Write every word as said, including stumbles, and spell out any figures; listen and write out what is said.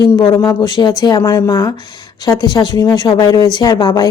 বড় মা বসে আছে, আমার মা, সাথে শাশুড়ি মা সবাই রয়েছে, আর বাবা।